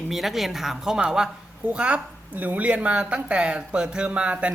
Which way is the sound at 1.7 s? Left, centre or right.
Right.